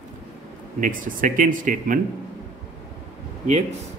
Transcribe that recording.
Next, second statement, x.